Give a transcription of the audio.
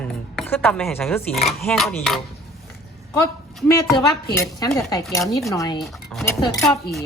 คือตำแม่แห่งฉันคือสีแห้งกว่านี้อยู่ ก็แม่เธอว่าเผ็ดฉันจะใส่แก้วนิดหน่อยแล้วเธอชอบอีก